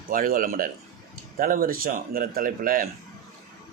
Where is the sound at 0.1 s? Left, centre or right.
Right.